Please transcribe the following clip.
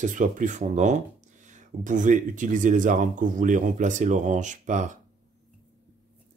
Ce soit plus fondant. Vous pouvez utiliser les arômes que vous voulez, remplacer l'orange par.